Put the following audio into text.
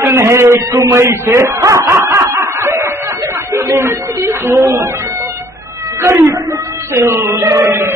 ꯍꯦ ꯀꯨꯝꯍꯩꯁꯦ꯫ ꯅꯤꯡꯊꯧ, ꯀꯔꯤ ꯄꯨꯛꯆꯦꯜ?